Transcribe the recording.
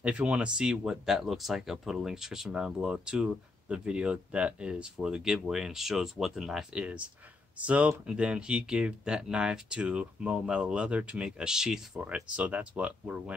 If you want to see what that looks like, I'll put a link in the description down below to the video that is for the giveaway and shows what the knife is. So, and then he gave that knife to Mometal Leather to make a sheath for it. So that's what we're